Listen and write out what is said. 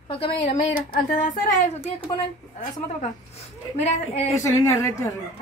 Porque mira, mira, antes de hacer eso tienes que poner, asómate para acá. Mira, Esa línea recta arriba.